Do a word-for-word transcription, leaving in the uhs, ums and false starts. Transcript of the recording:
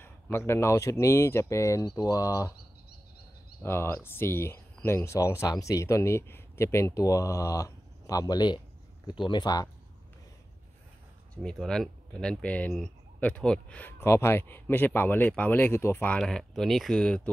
มักดาโนชุดนี้จะเป็นตัว เอ่อสี่หนึ่งสองสามสี่ต้นนี้จะเป็นตัว ปาล์มวาเล่คือตัวไม่ฟ้า จะมีตัวนั้นตัวนั้นเป็นเออโทษขออภัยไม่ใช่ปาล์มวาเล่ปาล์มวาเล่คือตัวฟ้านะฮะตัวนี้คือตัว